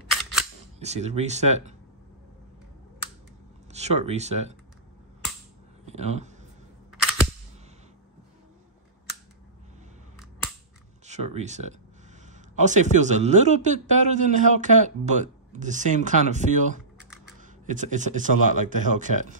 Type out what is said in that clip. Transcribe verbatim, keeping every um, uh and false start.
You see the reset, short reset, you know, short reset. I would say it feels a little bit better than the Hellcat, but the same kind of feel. It's, it's, it's a lot like the Hellcat.